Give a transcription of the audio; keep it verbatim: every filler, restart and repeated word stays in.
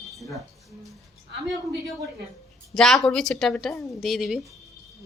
আমি ওরকম ভিডিও করি না। যা করবি ছেট্টা পেটা দিয়ে দিবি।